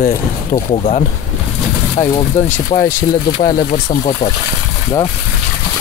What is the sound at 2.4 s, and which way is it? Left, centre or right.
Speech, left.